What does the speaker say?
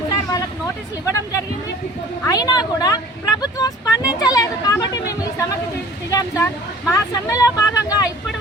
Sir వాళ్ళకు నోటీసులు ఇవ్వడం జరిగింది. అయినా కూడా ప్రభుత్వం స్పందించలేదు కాబట్టి మేము ఈ సమ్మెకి దిగాం సార్. మా సమ్మెలో భాగంగా ఇప్పటి